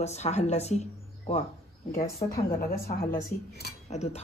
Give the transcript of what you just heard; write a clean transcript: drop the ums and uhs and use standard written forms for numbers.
ꯁꯥꯍꯜꯂꯁꯤ ꯀꯣ, ꯒ꯭ꯌꯥꯁꯇ ꯊꯥꯡꯒꯠꯂꯒ ꯁꯥꯍꯜꯂꯁꯤ꯫ ꯑꯗꯨ।